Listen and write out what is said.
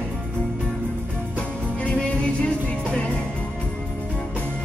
And he really just expect.